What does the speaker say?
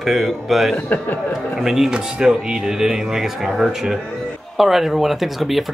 Poop, but I mean, you can still eat it. It ain't like it's going to hurt you. All right, everyone, I think that's going to be it for